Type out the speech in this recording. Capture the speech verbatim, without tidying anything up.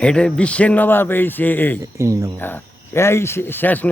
এটা বিশ্বের নবাব এই সে এই। হ্যাঁ, এই শেষ।